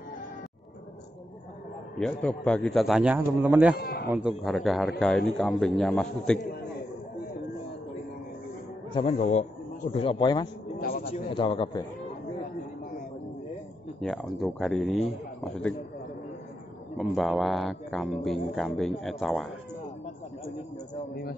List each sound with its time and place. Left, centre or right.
2.0 s speech: centre
3.7 s a man's voice: left
4.1 s speech: centre
8.9 s a man's voice: left
10.8 s a sound: left
11.1 s a man's voice: left
13.9 s speech: centre
16.9 s speech: centre
21.1 s a man's voice: left